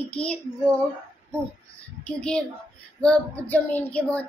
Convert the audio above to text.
क्योंकि वो ज़मीन के बहुत।